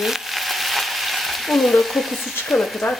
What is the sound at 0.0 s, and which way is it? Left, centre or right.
Frying, centre.